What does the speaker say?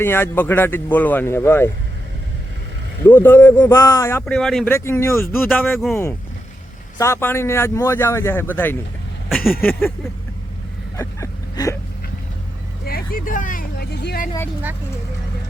આજ બગડાટી જ બોલવાની હે ભાઈ. દૂધ આવે ગું ભાઈ, આપણી વાડી બ્રેકિંગ ન્યૂઝ, દૂધ આવે ગું. સા પાણી ની આજ મોજ આવે જાય બધાયની. સીધો જીવનવાડી બાકી છે.